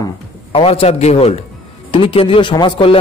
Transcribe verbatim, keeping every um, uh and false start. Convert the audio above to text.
থাওয়ারচাঁদ গেহলট। তিনি কেন্দ্রীয় সমাজ কল্যাণ।